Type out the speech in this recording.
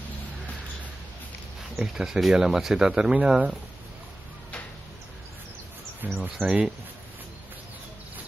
Esta sería la maceta terminada. Vemos ahí.